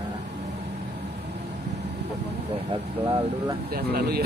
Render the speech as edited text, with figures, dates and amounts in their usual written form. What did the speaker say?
Sehat selalu lah. Sehat selalu ya.